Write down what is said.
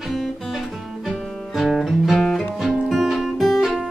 (no speech)